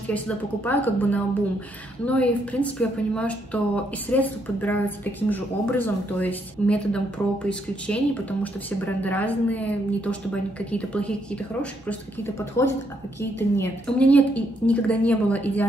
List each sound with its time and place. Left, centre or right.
0.7 s speech: centre